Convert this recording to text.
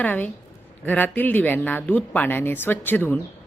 करावे? घरातील दिव्यांना दूध पाण्याने स्वच्छ धुवून.